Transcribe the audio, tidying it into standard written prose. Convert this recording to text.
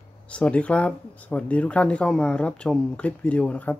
สวัสดีครับ สวัสดีทุกท่านที่เข้ามารับชมคลิปวิดีโอนะครับ